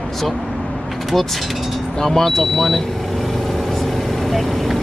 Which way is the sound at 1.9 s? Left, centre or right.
Centre.